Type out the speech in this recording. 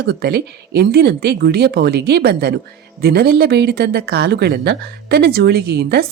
ಸಾಗುತ್ತಲೇ ಎಂದಿನಂತೆ ಗುಡಿಯ ಪೌಲಿಗೆ ಬಂದನು. ದಿನವೆಲ್ಲ ಬೇಡಿ ತಂದ ಕಾಲುಗಳನ್ನ ತನ್ನ ಜೋಳಿಗೆಯಿಂದ.